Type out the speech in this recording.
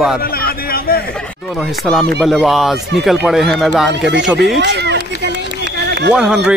दोनों ही सलामी बल्लेबाज निकल पड़े हैं मैदान के बीचों बीच। 100।